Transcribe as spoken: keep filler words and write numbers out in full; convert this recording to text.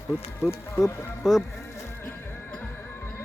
ปึ๊บปึ๊บปึ๊บปึ๊บ.